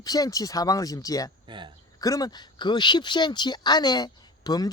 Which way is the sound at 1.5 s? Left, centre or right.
Right.